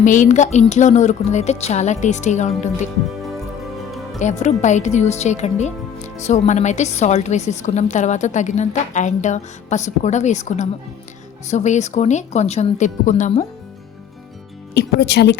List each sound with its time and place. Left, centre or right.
0.0 s a woman's voice: left
4.2 s a woman's voice: left
14.7 s speech: left